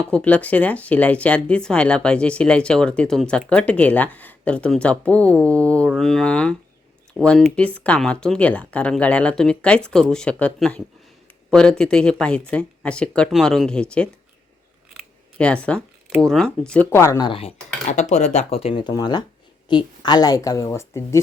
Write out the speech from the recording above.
खूप लक्ष द्या, शिलाईच्या आधीच व्हायला पाहिजे. शिलाईच्या वरती तुमचा कट गेला तर तुमचा पूर्ण वन पीस कामातून गेला, कारण गळ्याला तुम्ही काहीच करू शकत नाही. परत इथे हे पाहायचं आहे, असे कट मारून घ्यायचे. हे असं पूर्ण जे कॉर्नर आहे. आता परत दाखवते मी तुम्हाला की आला आहे का व्यवस्थित.